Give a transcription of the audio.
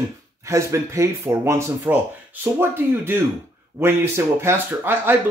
Has been paid for once and for all. So what do you do when you say, well, Pastor, I